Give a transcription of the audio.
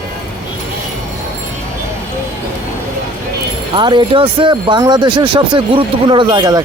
আর এটা হচ্ছে বাংলাদেশের সবচেয়ে গুরুত্বপূর্ণ একটা জায়গা।